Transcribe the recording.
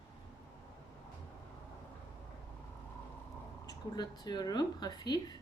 Çukurlatıyorum hafif.